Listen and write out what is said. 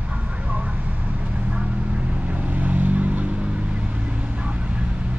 (no speech)